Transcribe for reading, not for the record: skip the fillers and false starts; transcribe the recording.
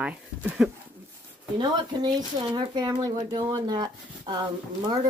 You know what Kanisa and her family were doing that murder?